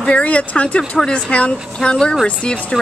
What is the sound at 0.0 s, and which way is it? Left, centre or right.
Speech, left.